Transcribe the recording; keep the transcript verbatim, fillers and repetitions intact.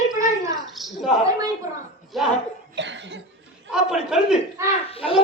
பண்ணாதீங்க. ஏன்? அப்படி பிறந்து ஆ. நல்ல.